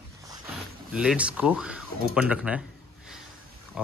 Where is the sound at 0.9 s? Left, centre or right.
Centre.